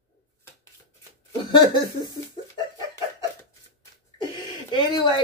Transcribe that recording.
Anyway,